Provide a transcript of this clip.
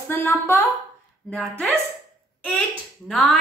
Number, that is 8, 9.